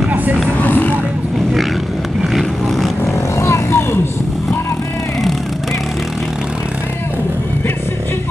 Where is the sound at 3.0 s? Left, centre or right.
Left.